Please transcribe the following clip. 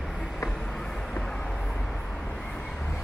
(no speech)